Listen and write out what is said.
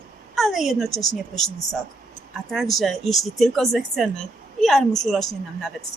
ale jednocześnie pyszny sok. A także, jeśli tylko zechcemy, jarmuż urośnie nam nawet w